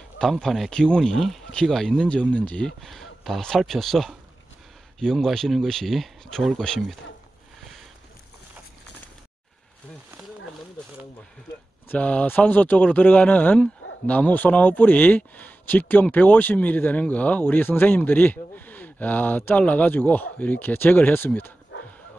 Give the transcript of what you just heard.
당판에 기운이 기가 있는지 없는지 다 살펴서 연구하시는 것이 좋을 것입니다. 자, 산소 쪽으로 들어가는 나무 소나무 뿌리 직경 150mm 되는 거 우리 선생님들이 잘라 가지고 이렇게 제거를 했습니다.